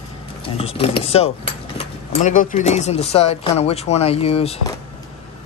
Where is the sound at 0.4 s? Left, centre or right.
Centre.